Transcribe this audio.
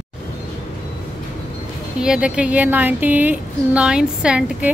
ये देखिए, ये 99 सेंट के।